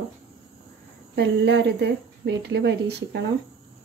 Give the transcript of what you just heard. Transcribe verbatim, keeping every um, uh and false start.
അപ്പോൾ എല്ലാവരും ഇത് വീട്ടിൽ പരീക്ഷിക്കണം.